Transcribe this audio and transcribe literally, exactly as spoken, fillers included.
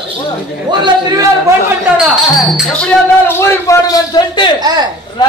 ஊர்ல திருவிழா போய் வந்துட்டாரா? எப்படியா இருந்தாலும் ஊருக்கு போகணும்னு சொல்லிட்டு.